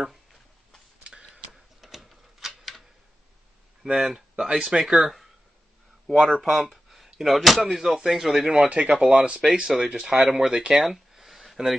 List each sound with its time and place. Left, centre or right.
1.0 s tick-tock: centre
1.5 s typewriter: centre
3.8 s speech: centre